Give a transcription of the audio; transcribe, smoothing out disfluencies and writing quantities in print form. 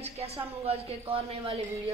कैसा हम लोग आज के एक और नए वाले वीडियो।